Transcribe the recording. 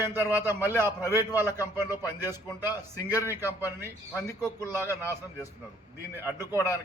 అయిన తర్వాత మళ్ళీ ఆ ప్రైవేట్ వాళ్ళ కంపెనీలో పనిచేసుకుంటా సింగరేణి కంపెనీని పందికొక్కుల్లాగా నాశనం చేస్తున్నారు. దీన్ని అడ్డుకోవడానికి.